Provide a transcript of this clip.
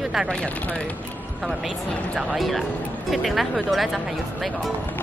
要帶個人去同埋俾錢就可以啦。決定咧去到咧就係要食呢個。